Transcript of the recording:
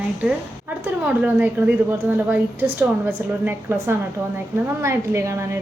അടുത്തൊരു മോഡൽ വന്നേക്കുന്നത് ഇതുപോലത്തെ നല്ല വൈറ്റ് സ്റ്റോൺ വെച്ചിട്ടുള്ള ഒരു നെക്ലസ് ആണ് കേട്ടോ വന്നേക്കുന്നത്. നന്നായിട്ടില്ലേ കാണാനായിട്ട്?